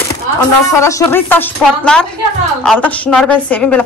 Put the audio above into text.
Ondan sonra şu Ritter Sportlar aldık. Şunları ben seveyim böyle.